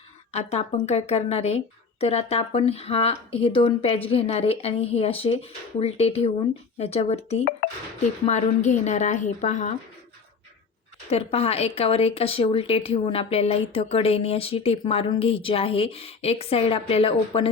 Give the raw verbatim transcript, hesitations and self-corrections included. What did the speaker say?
आता आपण काय करणार आहे, तर आता आपण हा हे दोन पॅच घेणार आहे आणि हे असे उलटे ठेवून याच्यावरती टीप मारून घेणार आहे. पहा, तर पहा, एकावर एक असे उलटे ठेवून आपल्याला इथं कडेने अशी टीप मारून घ्यायची आहे. एक साईड आपल्याला ओपन.